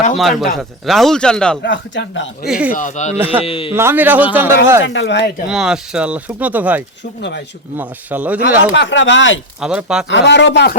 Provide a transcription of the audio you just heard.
8 মাস বয়স আছে। রাহুল চান্ডাল। রাহুল চান্ডাল। নামই রাহুল চান্ডাল ভাই। চান্ডাল ভাই এটা। মাশাআল্লাহ, শুকনো তো ভাই। শুকনো ভাই, শুকনো। মাশাআল্লাহ, ওই জন্য রাহুল। পাখরা ভাই। আবার পাকড়া। আবারও পাখরা।